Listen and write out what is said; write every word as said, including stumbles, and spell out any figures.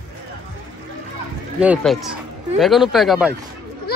E aí, Pets? Pega ou não pega a bike?